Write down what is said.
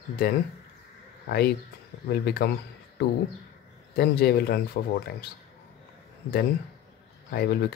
Then I will become 2, then j will run for 4 times, then I will become